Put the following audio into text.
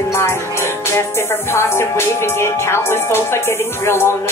Mind rested from constant waving it. Countless folks are getting drilled on the